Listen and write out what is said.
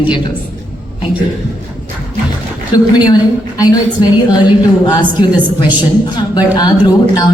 Theatres. Thank you. Rukmini ಅವರೇ, I know it's very early to ask you this question, but ಆದರೂ ನಾವು.